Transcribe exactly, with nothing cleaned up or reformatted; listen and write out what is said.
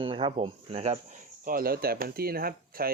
นะครับผมนะครับ ก็แล้วแต่พื้นที่นะครับใคร